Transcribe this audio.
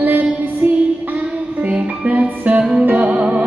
Let me see, I think that's all.